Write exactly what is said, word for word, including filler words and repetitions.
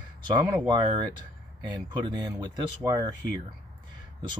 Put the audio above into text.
So I'm gonna wire it and put it in with this wire here. This